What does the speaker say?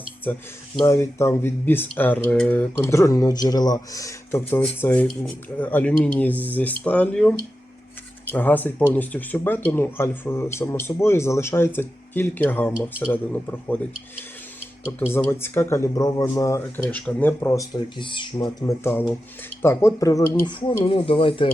Навіть там від BIS-R контрольного джерела. Тобто ось цей алюміній зі сталью гасить повністю всю бету, ну, альфу, само собою, залишається тільки гамма всередину проходить. Тобто заводська калібрована кришка, не просто якийсь шмат металу. Так, от природній фон. Ну, давайте.